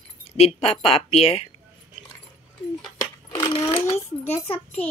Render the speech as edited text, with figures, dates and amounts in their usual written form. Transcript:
Did Papa appear? No, he's disappeared.